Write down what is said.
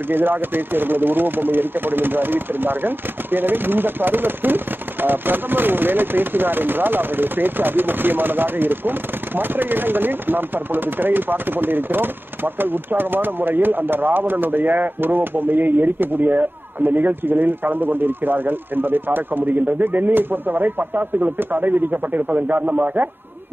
எதிராக பேசியவர்களது உருவ பொம்மை எரிக்கப்படும் என்று அறிவித்திருந்தார்கள். எனவே இந்த தருணத்தில் பிரதமர் ஒருவேளை பேசினார் என்றால் அவருடைய பேச்சு அதிமுக்கியமானதாக இருக்கும். மற்ற இடங்களில் நாம் தற்பொழுது திரையில் பார்த்துக் கொண்டிருக்கிறோம், மக்கள் உற்சாகமான முறையில் அந்த ராவணனுடைய உருவ பொம்மையை எரிக்கக்கூடிய அந்த நிகழ்ச்சிகளில் கலந்து கொண்டிருக்கிறார்கள் என்பதை பார்க்க முடிகின்றது. டெல்லியை பொறுத்தவரை பட்டாசுகளுக்கு தடை விதிக்கப்பட்டிருப்பதன் காரணமாக